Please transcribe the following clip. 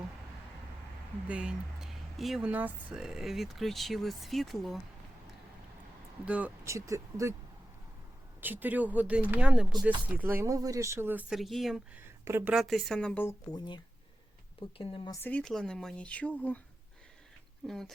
День. І в нас відключили світло до 4 годин дня не буде світла. І ми вирішили з Сергієм прибратися на балконі. Поки нема світла, нема нічого. От.